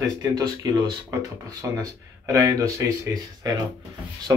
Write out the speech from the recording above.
300 kilos, 4 personas, Raedo 660.